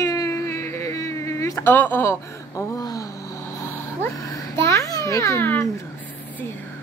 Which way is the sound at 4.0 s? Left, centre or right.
Centre.